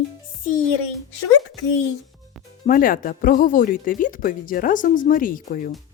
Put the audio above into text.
Сірий, швидкий. Малята, проговорюйте відповіді разом з Марійкою.